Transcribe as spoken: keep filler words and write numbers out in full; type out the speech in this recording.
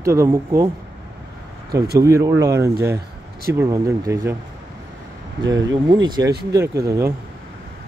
뜯어 묶고, 그럼 저 위로 올라가는 이제 집을 만들면 되죠. 이제 요 문이 제일 힘들었거든요.